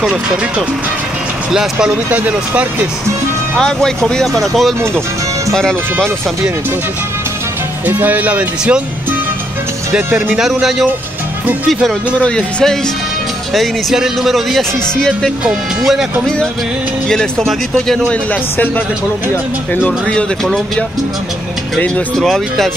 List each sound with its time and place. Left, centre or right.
0.0 s speech: centre
2.0 s speech: right
3.5 s speech: centre
7.8 s speech: right
10.3 s speech: centre
12.2 s speech: centre
13.5 s speech: centre
17.5 s speech: centre
19.7 s speech: centre
20.4 s speech: centre